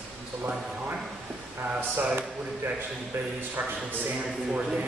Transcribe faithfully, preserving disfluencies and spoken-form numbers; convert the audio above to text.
to lay behind. Uh, so would it actually be structurally sound for a dam?